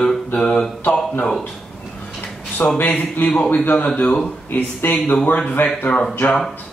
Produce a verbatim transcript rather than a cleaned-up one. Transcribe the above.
The, the top node. So basically what we're gonna do is take the word vector of jumped.